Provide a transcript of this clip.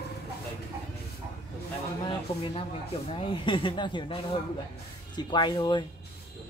Mà không nên làm cái kiểu này, làm kiểu này nó hơi bựa. Chỉ quay thôi.